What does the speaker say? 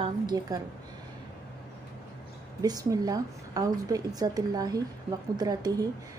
ये करो। बिस्मिल्लाह, आऊज़ु बिइज़्ज़तिल्लाहि व कुदरतिही।